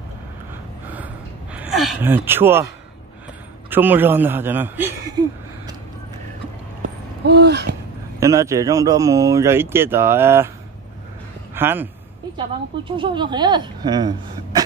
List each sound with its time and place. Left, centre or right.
0.8 s gasp: centre
3.7 s speech: centre
6.8 s a sound: right
8.2 s speech: centre
11.5 s speech: centre
12.4 s speech: centre